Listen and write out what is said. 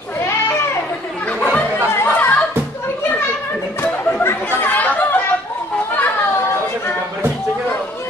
Gambar kijing.